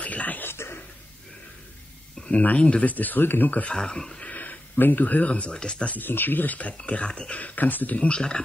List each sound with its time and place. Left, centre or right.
0.0 s a sound: left
0.4 s a sound: left
2.4 s speech: left
2.9 s speech: left
3.6 s speech: centre
4.3 s a sound: left
5.5 s speech: centre
5.9 s speech: left
6.8 s speech: left
7.3 s speech: left